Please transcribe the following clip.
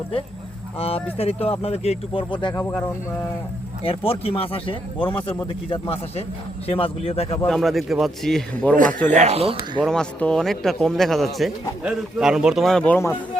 মধ্যে বিস্তারিত আপনাদেরকে একটু পর পর দেখাবো, কারণ এরপর কি মাছ আসে, বড় মাছের মধ্যে কি জাত মাছ আসে সেই মাছগুলিও দেখাবো। আমরা দেখতে পাচ্ছি বড় মাছ চলে আসলো। বড় মাছ তো অনেকটা কম দেখা যাচ্ছে, কারণ বর্তমানে বড় মাছ।